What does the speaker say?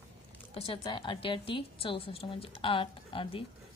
कशाचा आहे? 8 8 64, म्हणजे 8 अधिक.